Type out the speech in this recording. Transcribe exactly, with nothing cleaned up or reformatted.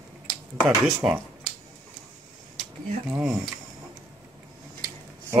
Look at this one. Yeah. Mm.